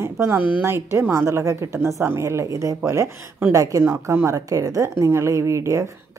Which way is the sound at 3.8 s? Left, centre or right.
Right.